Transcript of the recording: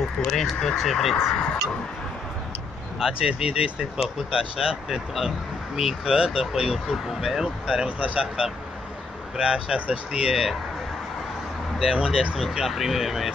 București, tot ce vreți. Acest video este făcut așa pentru mică de pe YouTube-ul meu, care o să așa că vrea așa să știe de unde sunt eu, am primit.